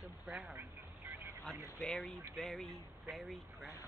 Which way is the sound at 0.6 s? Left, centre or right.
Right.